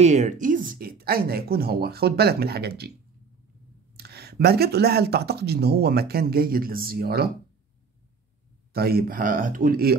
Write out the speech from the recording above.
Where is it؟ أين يكون هو؟ خد بالك من الحاجات دي. بعد كده بتقول لها هل تعتقد إن هو مكان جيد للزيارة؟ طيب هتقول إيه؟